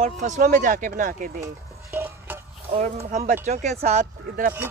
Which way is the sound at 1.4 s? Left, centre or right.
Centre.